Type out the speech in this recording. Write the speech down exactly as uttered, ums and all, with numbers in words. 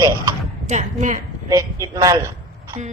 จ้ะแม่ เลขคิดมัน อื